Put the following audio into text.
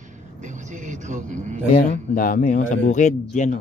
Hindi kasi ito. Ayan, oh, ang dami oh, sa bukid yan oh.